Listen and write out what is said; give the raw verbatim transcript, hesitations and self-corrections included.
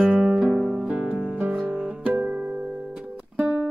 (no speech)